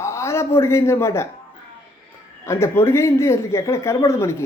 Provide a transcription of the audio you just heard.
చాలా పొడుగైంది అనమాట. అంత పొడుగైంది అసలు ఎక్కడ కనబడదు మనకి.